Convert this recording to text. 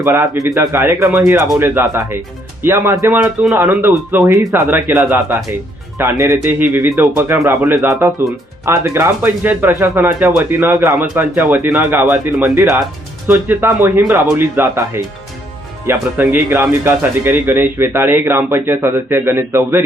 देशभरात विविध कार्यक्रमही राबवले जात आहे. या माध्यमातून आनंद उत्सवही साजरा केला जात आहे. ठाणेर येथेही विविध उपक्रम राबवले जात असून आज ग्रामपंचायत प्रशासनाच्या वतीनं, ग्रामस्थांच्या वतीनं गावातील मंदिरात स्वच्छता मोहीम राबवली जात आहे. या प्रसंगी ग्रामविकास अधिकारी गणेश वेताळे, ग्रामपंचायत सदस्य गणेश चौधरी.